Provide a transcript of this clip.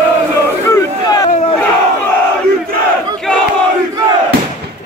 Utrecht! Utrecht! Utrecht!